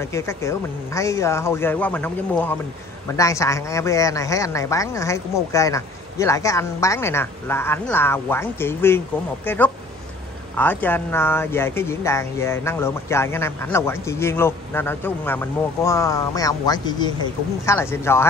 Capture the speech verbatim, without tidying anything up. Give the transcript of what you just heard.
Này kia các kiểu, mình thấy uh, thôi ghê quá mình không dám mua. Thôi mình mình đang xài hàng e vê e này, thấy anh này bán thấy cũng ok nè. Với lại cái anh bán này nè là ảnh là quản trị viên của một cái group ở trên về cái diễn đàn về năng lượng mặt trời nha anh em, ảnh là quản trị viên luôn, nên nói chung là mình mua của mấy ông quản trị viên thì cũng khá là xịn sò ha.